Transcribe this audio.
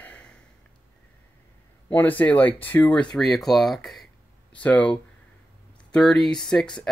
I want to say like 2 or 3 o'clock. So 36